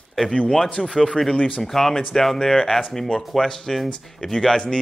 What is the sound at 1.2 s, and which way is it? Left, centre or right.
Speech, left.